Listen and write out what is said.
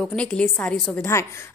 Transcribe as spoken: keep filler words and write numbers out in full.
रोकने के लिए सारी सुविधाएं।